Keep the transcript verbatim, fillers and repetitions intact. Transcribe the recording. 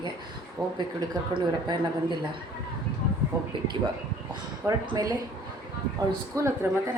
ಹೋಗ್ಬೇಕು. ಇವಳಿಗೆ ಕರ್ಕೊಂಡು, ಇವರಪ್ಪ ಏನೋ ಬಂದಿಲ್ಲ, ಹೋಗ್ಬೇಕು ಇವಾಗ. ಹೊರಟ ಮೇಲೆ ಅವಳು ಸ್ಕೂಲ್ ಹತ್ರ ಮತ್ತೆ.